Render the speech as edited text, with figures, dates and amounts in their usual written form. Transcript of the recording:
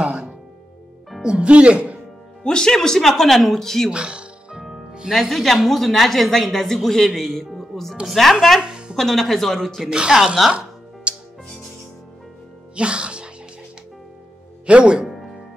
Cyane umvireho. Ushima ushima ko nanukiwe. Nazijya muzu naje nzanye ndaziguhebeye. Uzambara kuko ndabona ko arizo wari ukeneye. Ana. Ya. Hewe.